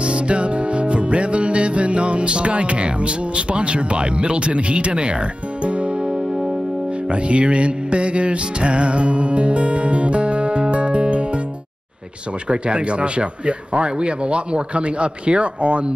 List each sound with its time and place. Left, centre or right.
0.0 s music: right
12.4 s speech: right